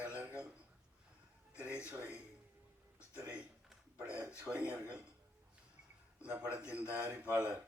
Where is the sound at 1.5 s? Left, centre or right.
Right.